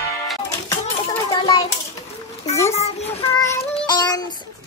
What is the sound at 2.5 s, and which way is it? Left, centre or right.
Speech, centre.